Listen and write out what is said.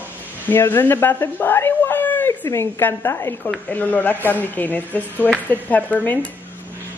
Mi orden de Bath and Body Works. Y me encanta el olor a candy cane. Este es Twisted Peppermint.